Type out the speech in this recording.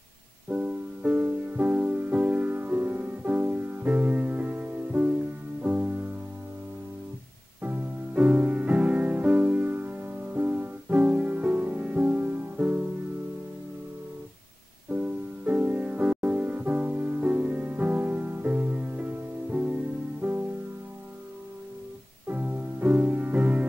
(no speech)